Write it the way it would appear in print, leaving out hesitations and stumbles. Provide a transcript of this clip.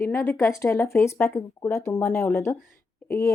ತಿನ್ನೋದಕ್ಕಷ್ಟೇ ಅಲ್ಲ, ಫೇಸ್ ಪ್ಯಾಕಿಗೂ ಕೂಡ ತುಂಬಾ ಒಳ್ಳೆಯದು. ಈ.